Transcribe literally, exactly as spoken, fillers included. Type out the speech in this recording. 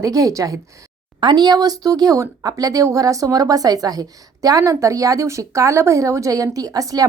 घ्यायच्या आहेत आणि या वस्तू घेऊन आपल्या देवघरासमोर बसायचं आहे. त्यानंतर या दिवशी कालभैरव जयंती असल्या.